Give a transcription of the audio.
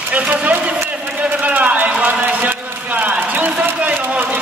そして本日、先ほどからご案内しておりますが、抽選会の方。